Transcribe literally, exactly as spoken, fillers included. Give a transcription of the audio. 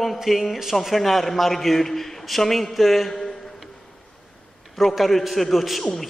Någonting som förnärmar Gud, som inte råkar ut för Guds.